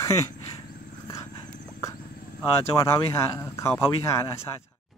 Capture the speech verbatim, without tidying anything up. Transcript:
จังหวัดพระวิหารเขาพระวิหารอ่ะใช่